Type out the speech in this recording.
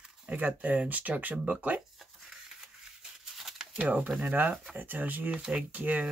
I got the instruction booklet. You open it up. It tells you thank you.